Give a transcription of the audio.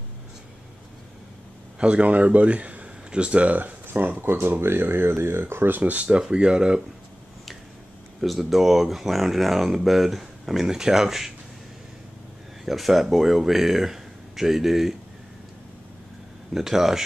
How's it going, everybody? Just throwing up a quick little video here of the Christmas stuff we got up. There's the dog lounging out on the bed. I mean the couch. Got a fat boy over here, JD, Natasha.